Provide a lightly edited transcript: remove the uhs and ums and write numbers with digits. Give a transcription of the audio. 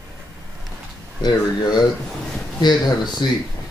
There we go. He had to have a seat.